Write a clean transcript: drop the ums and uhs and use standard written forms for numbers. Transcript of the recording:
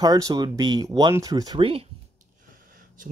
Card, so it would be 1 through 3. So